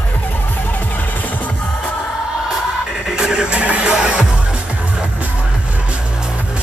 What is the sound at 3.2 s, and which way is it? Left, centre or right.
Music, centre.